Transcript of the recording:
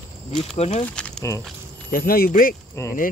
This corner. Just now you brake and then.